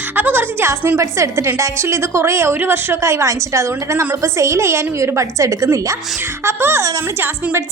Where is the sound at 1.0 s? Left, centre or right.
Right.